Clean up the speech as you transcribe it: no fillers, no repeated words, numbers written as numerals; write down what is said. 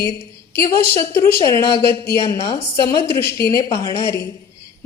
किंवा शत्रू शरणागत यांना समदृष्टीने पाहणारी.